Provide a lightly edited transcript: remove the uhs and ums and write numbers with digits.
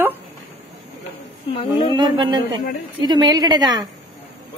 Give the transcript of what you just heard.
ಮಂಗಳೂರು ಬನ್ನಂತೆ. ಇದು ಮೇಲ್ಗಡೆದಾ?